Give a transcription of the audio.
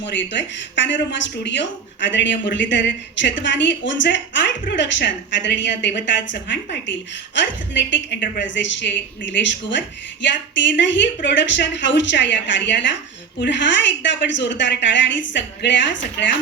समोर येतोय. Panorama studio आदरणीय मुरलीधर छतवानी, ओंजळ आर्ट प्रोडक्शन आदरणीय देवता चव्हाण पाटील, अर्थ नेटिक एंटरप्राइजेसचे निलेश कुवर, या तीनही प्रोडक्शन हाऊसच्या या कार्याला पुन्हा एकदा आपण जोरदार टाळ्या आणि सगळ्या सगळ्या.